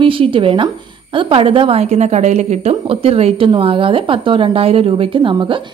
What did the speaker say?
Sheet വേണം. അത് പടുത വാങ്ങിക്കുന്ന കടയിൽ കിട്ടും. ഒത്തിരി റേറ്റൊന്നും ആകാതെ 10-ഓ 2000 രൂപയ്ക്ക് നമുക്ക്